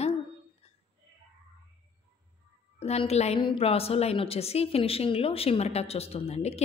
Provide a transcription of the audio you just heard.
దానికి line brasso line వచ్చేసి ఫినిషింగ్లో shimmer touch వస్తుందండి.